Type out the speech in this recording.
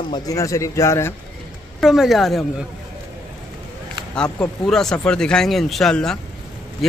Medina शरीफ जा रहे हैं, मेट्रो में जा रहे हैं हम लोग। आपको पूरा सफ़र दिखाएंगे इंशाअल्लाह। ये।